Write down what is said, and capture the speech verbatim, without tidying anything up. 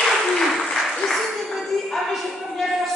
me dis, et si tu me dis, ah mais je peux rien faire.